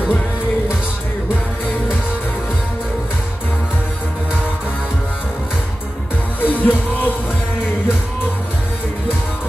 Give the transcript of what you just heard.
Your pain, your pain.